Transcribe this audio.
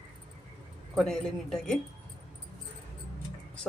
ಕೊನೆಯಲ್ಲಿ ನೀಟಾಗಿ.